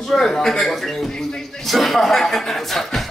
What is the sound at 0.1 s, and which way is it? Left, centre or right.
A man's voice, centre.